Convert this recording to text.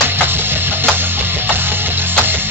(no speech)